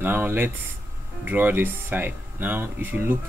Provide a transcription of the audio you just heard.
Now let's draw this side. Now if you look